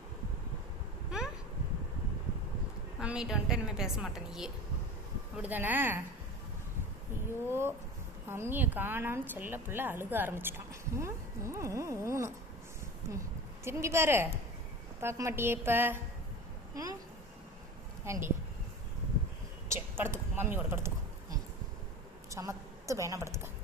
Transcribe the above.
ம், மம்மிகிட்ட வந்துட்டு இனிமேல் பேச மாட்டேன் நீயே, அப்படிதானே? ஐயோ, மம்மியை காணான்னு செல்ல பிள்ளை அழுக ஆரம்பிச்சிட்டான். ம் ம் ம், ஊனு. ம், திரும்பி பாரு, பார்க்க மாட்டியே இப்போ. ம், ஏண்டி? சரி படுத்துக்கோ, மம்மியோட படுத்துக்கோ. ம், சமத்து பையனாக படுத்துக்க.